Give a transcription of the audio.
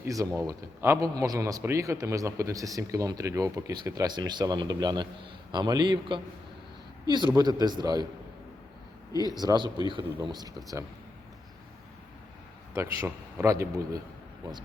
І замовити. Або можна до нас приїхати, ми знаходимося 7 км від Львова по Київській трасі між селами Дубляни, Гамаліївка, і зробити тест-драйв. І зразу поїхати додому з тракторцем. Так що раді буде вас.